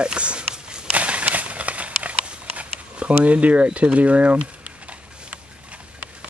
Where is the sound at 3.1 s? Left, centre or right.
Right.